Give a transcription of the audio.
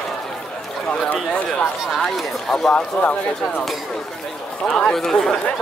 傻眼。好吧，这两个。我也这么觉得。